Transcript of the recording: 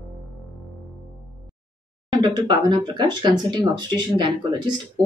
I'm Dr. Pavana Prakash, consulting obstetrician gynecologist,